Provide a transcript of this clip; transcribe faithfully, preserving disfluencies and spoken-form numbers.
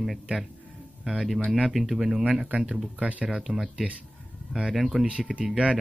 Meter, uh, di mana pintu bendungan akan terbuka secara otomatis. Uh, dan kondisi ketiga.